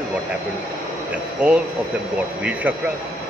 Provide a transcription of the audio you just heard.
What happened that all of them got Vir Chakra.